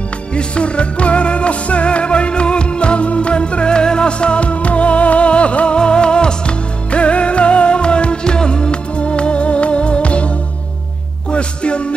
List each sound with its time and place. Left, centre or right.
0.3 s music: left